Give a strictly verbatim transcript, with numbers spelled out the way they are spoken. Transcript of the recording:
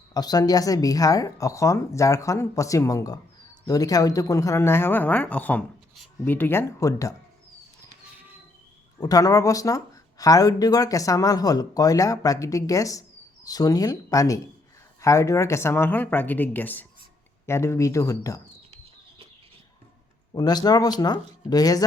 Option দিয়া আছে বিহাৰ, অসম, ঝাৰখণ্ড, পশ্চিমবংগ। লৌ তীখা উদ্যোগ কোনখনত নাই হ'ব? আমাৰ অসম। বিটো ইয়াত শুদ্ধ। ওঠৰ নম্বৰ প্ৰশ্ন, সাৰ উদ্যোগৰ কেঁচামাল হ'ল কয়লা, প্ৰাকৃতিক গেছ, চূণশিল, পানী। সাৰ উদ্যোগৰ কেঁচামাল হ'ল প্ৰাকৃতিক গেছ। ইয়াত বিটো শুদ্ধ। ঊনৈছ নম্বৰ প্ৰশ্ন, দুহেজাৰ।